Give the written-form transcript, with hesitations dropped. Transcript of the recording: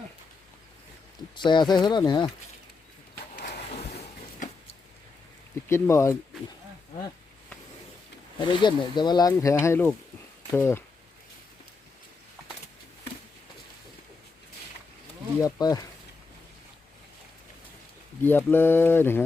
แส่ใส่ซะแล้วเนี่ยฮะ จะกินบ่ ไฮโดรเจนเนี่ย จะมาล้างแผลให้ลูกเธอ เหยียบไป เหยียบเลยนี่ฮะ